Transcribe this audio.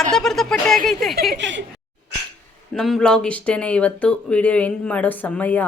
ಅರ್ಧ ಬರ್ಧ ಪಟ್ಟೆ ಆಗೈತೆ. ನಮ್ಮ ವ್ಲಾಗ್ ಇಷ್ಟೇನೆ ಇವತ್ತು. ವಿಡಿಯೋ ಎಂಡ್ ಮಾಡೋ ಸಮಯ.